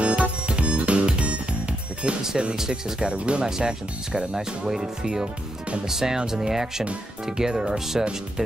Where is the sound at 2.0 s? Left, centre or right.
Right.